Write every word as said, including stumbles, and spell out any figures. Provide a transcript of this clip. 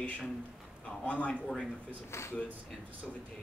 Uh, online ordering of physical goods, and facilitation.